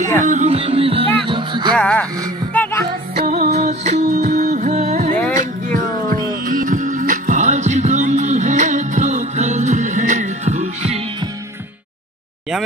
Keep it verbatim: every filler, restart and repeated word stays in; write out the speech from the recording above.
क्या क्या? Thank you.